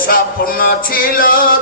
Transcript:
স্বপ্ন ছিল।